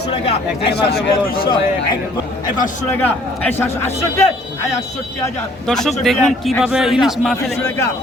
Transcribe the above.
টাকা, 500 টাকা, 700, 868,000। দর্শক দেখুন কিভাবে ইলিশ মাছের টাকা।